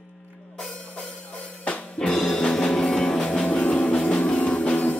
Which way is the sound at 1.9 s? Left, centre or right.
Centre.